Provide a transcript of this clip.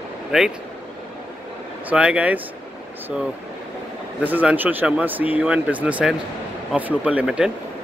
Right? So hi guys, so this is Anshul Sharma, CEO and Business Head of Floopa Limited.